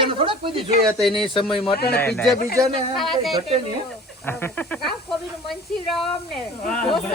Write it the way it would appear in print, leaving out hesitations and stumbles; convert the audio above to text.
થોડાક કોઈ દી જોયા હતા એને એ સમયમાં. અટાણે પીઝા બીજા ને આમ કઈ ઘટે નહીં, હે. કોબીનું મંચુરિયન ને.